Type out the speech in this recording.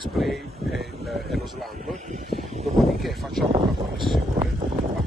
Display e lo SLAM. Dopodiché facciamo la connessione. A